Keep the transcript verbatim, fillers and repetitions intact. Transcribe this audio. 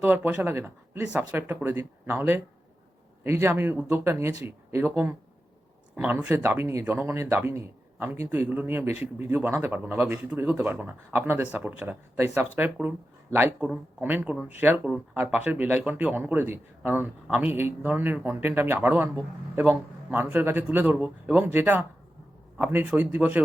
তো আর পয়সা লাগে না, প্লিজ সাবস্ক্রাইবটা করে দিন। নাহলে এই যে আমি উদ্যোগটা নিয়েছি এরকম মানুষের দাবি নিয়ে, জনগণের দাবি নিয়ে, আমি কিন্তু এগুলো নিয়ে বেশি ভিডিও বানাতে পারবো না বা বেশি দূর এগোতে পারবো না আপনাদের সাপোর্ট ছাড়া। তাই সাবস্ক্রাইব করুন, লাইক করুন, কমেন্ট করুন, শেয়ার করুন, আর পাশের বেল আইকনটি অন করে দিন, কারণ আমি এই ধরনের কন্টেন্ট আমি আবারও আনবো এবং মানুষের কাছে তুলে ধরবো। এবং যেটা আপনি শহীদ দিবসে।